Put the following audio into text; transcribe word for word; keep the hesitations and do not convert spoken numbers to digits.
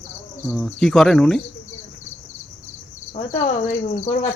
ও, কি করেন উনি? ওই তো ওই গরু।